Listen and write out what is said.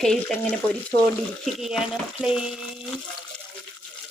ഇട്ടങ്ങനെ പൊരിച്ചുകൊണ്ടിരിക്കുകയാണ് മക്കളെ.